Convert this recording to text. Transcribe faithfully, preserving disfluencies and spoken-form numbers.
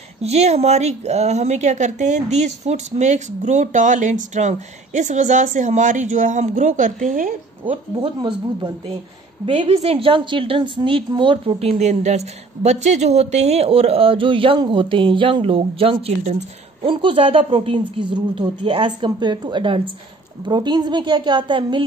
ये हमारी हमें क्या करते हैं? These foods makes grow tall and strong. इस ग़िज़ा से हमारी जो है हम ग्रो करते हैं और बहुत मजबूत बनते हैं। Babies and young childrens need more protein than adults. बच्चे जो होते हैं और जो यंग होते हैं, यंग लोग, यंग चिल्ड्रंस, उनको ज़्यादा प्रोटीन्स की ज़रूरत होती है as compare to adults. Proteins में क्या क्या आता है? मिल्क।